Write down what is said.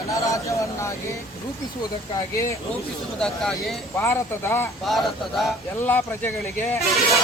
ಗಣರಾಜ್ಯವನ್ನಾಗಿ ರೂಪಿಸುವುದಕ್ಕಾಗಿ ಭಾರತದ ಎಲ್ಲ ಪ್ರಜೆಗಳಿಗೆ.